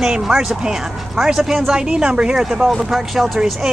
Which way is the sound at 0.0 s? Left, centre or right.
Centre.